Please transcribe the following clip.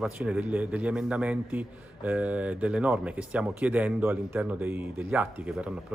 Degli emendamenti, delle norme che stiamo chiedendo all'interno degli atti che verranno approvati.